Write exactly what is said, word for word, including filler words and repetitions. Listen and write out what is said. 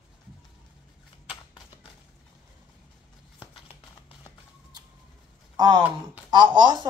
Um, I also